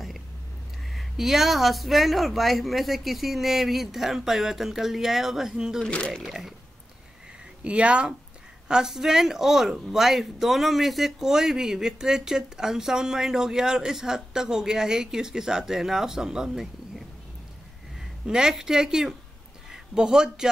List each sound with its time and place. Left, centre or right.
0.8 s speech: centre
5.9 s speech: left
6.2 s speech: centre
7.6 s speech: right
8.6 s speech: centre
18.2 s speech: centre